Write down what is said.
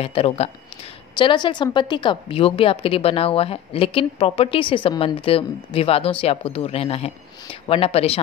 बेहतर होगा। चलाचल संपत्ति का योग भी आपके लिए बना हुआ है, लेकिन प्रॉपर्टी से संबंधित विवादों से आपको दूर रहना है, वरना परेशान।